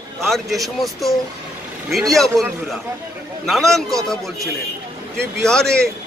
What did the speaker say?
আর যে সমস্ত মিডিয়া বন্ধুরা নানান কথা বলছিলেন যে বিহারে